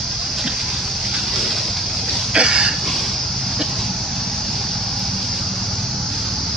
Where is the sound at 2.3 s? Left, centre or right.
Centre.